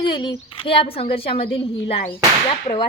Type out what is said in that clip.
गेली हे या संघर्षामध्ये लिहिलं आहे. या प्रवास.